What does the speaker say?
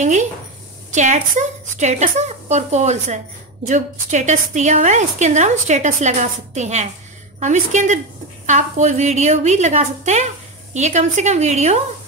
Chats, status और calls. जो status दिया हुआ है इसके अंदर हम स्टेटस लगा सकते हैं। हम इसके अंदर आप कोई वीडियो भी लगा सकते हैं। ये कम से कम वीडियो।